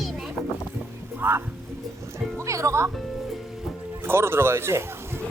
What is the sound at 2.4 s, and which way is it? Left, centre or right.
Music, right.